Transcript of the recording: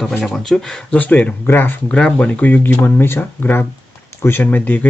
तपाईँलाई भन्छु। जस्तो हेरौँ, ग्राफ भनेको यो गिभनमै छ, ग्राफ क्वेसनमा दिएकै।